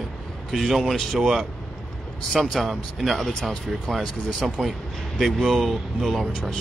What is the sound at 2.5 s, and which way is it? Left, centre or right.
Speech, centre.